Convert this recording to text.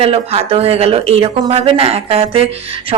গেল, ভাতও হয়ে গেল। এইরকম ভাবে না একা হাতে।